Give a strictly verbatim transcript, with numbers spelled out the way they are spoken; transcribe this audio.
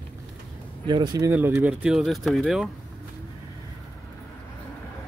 Y ahora sí viene lo divertido de este video.